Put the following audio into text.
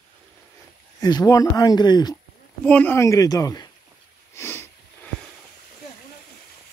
Is one angry dog.